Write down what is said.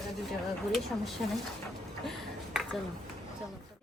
2 টাকা করে, সমস্যা নেই। চলো চলো।